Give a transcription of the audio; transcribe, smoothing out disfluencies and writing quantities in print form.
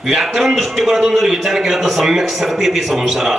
व्याकरण दृष्टिकोनातून जर विचार केला तर सम्यक सरते ती संसारा.